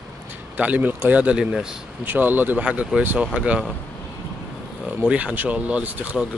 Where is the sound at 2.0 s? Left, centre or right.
Right.